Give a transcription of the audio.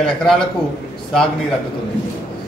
ఎకరాలకు సాగునీరు అందుతుంది.